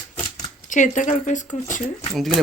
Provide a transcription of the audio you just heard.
చేత్తో కలిపేసుకోవచ్చు. ఎందుకలే.